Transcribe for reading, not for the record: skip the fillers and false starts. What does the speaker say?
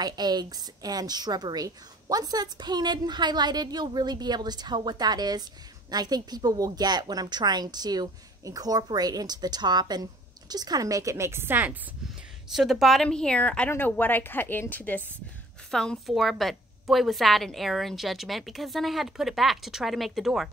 Eggs and shrubbery. Once that's painted and highlighted, you'll really be able to tell what that is. And I think people will get what I'm trying to incorporate into the top and just kind of make it make sense. So the bottom here, I don't know what I cut into this foam for, but boy, was that an error in judgment, because then I had to put it back to try to make the door.